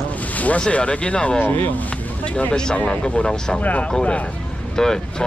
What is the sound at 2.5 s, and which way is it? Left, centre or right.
Speech, left.